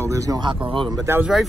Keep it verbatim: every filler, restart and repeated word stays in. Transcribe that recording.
There's no Hakol Odom, but that was very